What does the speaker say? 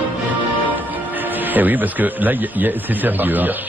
Et oui, parce que là, c'est sérieux. Hein.